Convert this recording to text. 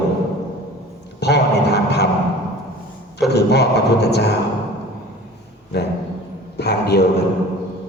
พ่อในทางธรรม ก็คือพ่อพระพุทธเจ้า นะ ทางเดียวกัน